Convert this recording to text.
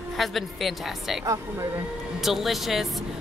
Has been fantastic. Oh, amazing. Delicious.